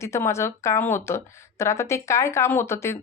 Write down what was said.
तिथं माझं काम होतं. तर आता ते काय काम होतं ते.